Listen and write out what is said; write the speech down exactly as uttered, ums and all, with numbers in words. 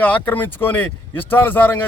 ఆక్రమించుకొని ఇష్టానుసారంగా.